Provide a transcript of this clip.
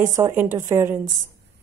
Or interference.